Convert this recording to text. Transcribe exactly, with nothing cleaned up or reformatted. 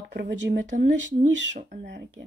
Odprowadzimy tę niższą energię.